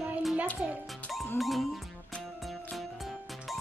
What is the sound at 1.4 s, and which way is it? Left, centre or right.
Music, centre.